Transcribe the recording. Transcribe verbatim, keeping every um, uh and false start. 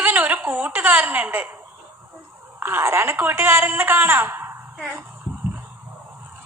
ഇവനൊരു കൂട്ടുകാരനുണ്ട്. ആരാണ് കൂട്ടുകാരനെന്ന് കാണാം.